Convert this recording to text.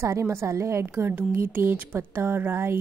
सारे मसाले ऐड कर दूंगी, तेज पत्ता, राई।